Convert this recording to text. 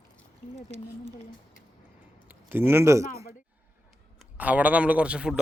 തിന്നുണ്ട്. അവിടെ നമ്മൾ കുറച്ച് ഫുഡ്.